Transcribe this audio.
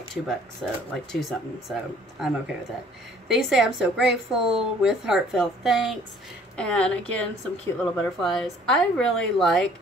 $2, so like two something, so I'm okay with that. They say I'm so grateful with heartfelt thanks. And again, some cute little butterflies. I really like